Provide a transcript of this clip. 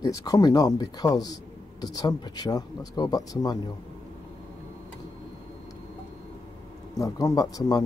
It's coming on because the temperature, let's go back to manual. Now I've gone back to manual.